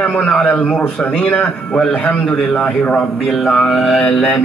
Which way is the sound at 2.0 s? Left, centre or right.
Left.